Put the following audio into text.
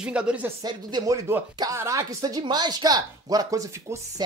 Vingadores é série do Demolidor. Caraca, isso é demais, cara! Agora a coisa ficou séria.